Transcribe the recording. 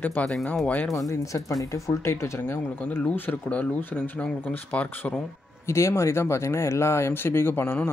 பார்த்தீங்கன்னா ஒயர் வந்து இன்சர்ட் பண்ணிவிட்டு ஃபுல் டைட் வச்சுருங்க. உங்களுக்கு வந்து லூஸ் இருக்கக்கூடாது. லூஸ் இருந்துச்சுன்னா உங்களுக்கு வந்து ஸ்பார்க்ஸ் வரும். இதே மாதிரி தான் பார்த்தீங்கன்னா எல்லா எம்சிபிக்கும் பண்ணணும்.